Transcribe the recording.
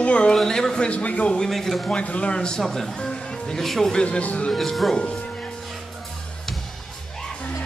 World, and every place we go, we make it a point to learn something, because show business is growth.